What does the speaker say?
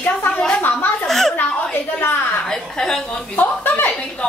家翻去咧，媽媽就唔會鬧我哋噶啦。喺香港遇好得未？叮當。